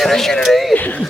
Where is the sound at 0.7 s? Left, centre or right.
Left.